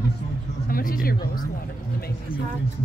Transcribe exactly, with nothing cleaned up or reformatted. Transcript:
How much is your rose water with the magnesium?